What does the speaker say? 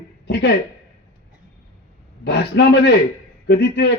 ठीक आहे, भाषणामध्ये कधी ते.